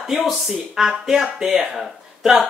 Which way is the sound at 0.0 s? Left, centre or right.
Centre.